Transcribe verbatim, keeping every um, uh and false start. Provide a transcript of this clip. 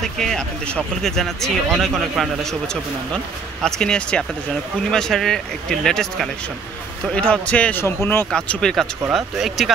থেকে আপনাদের সকলকে জানাচ্ছি অনেক অনেক প্রাণঢালা শুভেচ্ছা অভিনন্দন। আজকে নিয়ে আসছি আপনাদের জন্য পূর্ণিমা শাড়ির একটি লেটেস্ট কালেকশন। তো এটা হচ্ছে সম্পূর্ণ কারচুপির কাজ করা। তো একটি।